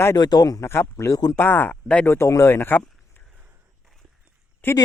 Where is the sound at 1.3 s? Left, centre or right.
Left.